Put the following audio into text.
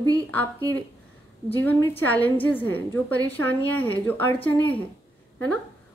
भी आपके जीवन में चैलेंजेस हैं, जो परेशानियां हैं, जो अड़चने हैं, है ना,